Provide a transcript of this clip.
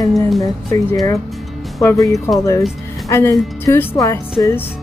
And then the 3, 0, whatever you call those. And then 2 slashes.